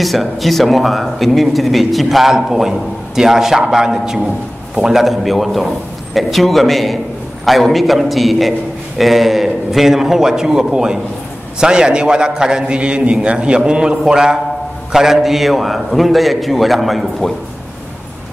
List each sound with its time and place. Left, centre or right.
0.0 s a man's voice: centre